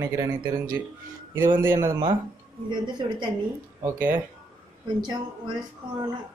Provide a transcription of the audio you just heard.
நினைக்கிறேன் எனக்கு தெரிஞ்சு. இது வந்து என்னதுமா? இது வந்து சுடு தண்ணி. ஓகே. கொஞ்சம் ஒரு ஸ்பூன்.